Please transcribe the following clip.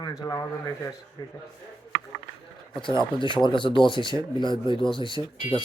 ইনশাল্লাহ আমার জন্য শেষ। আচ্ছা, আপনাদের সবার কাছে দোয়া চাইছে, বিলায়ত ভাই দোয়া চাইছে, ঠিক আছে।